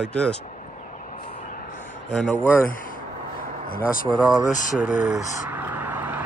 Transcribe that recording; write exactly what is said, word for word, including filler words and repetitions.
Like this. In a way. And that's what all this shit is.